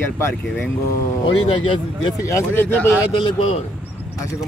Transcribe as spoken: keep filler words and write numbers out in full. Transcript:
Al parque, vengo... Ahorita, ¿qué hace, hace, hace qué tiempo llegaste al Ecuador? Hace como